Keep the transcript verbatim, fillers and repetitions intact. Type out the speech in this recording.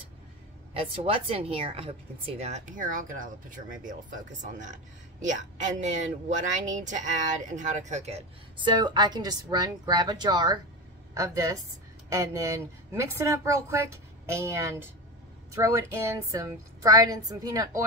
As to what's in here. I hope you can see that. Here, I'll get out of the picture. Maybe it'll focus on that. Yeah, and then what I need to add and how to cook it. So I can just run, grab a jar of this, and then mix it up real quick and throw it in some, fry it in some peanut oil.